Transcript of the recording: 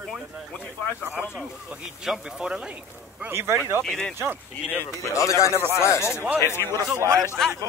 Point. Once he flashed, I point to you. But he jumped before the light. He readied up and he jumped. The other guy never flashed. If he would have flashed, then